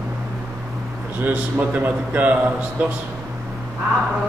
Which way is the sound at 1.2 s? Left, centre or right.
Right.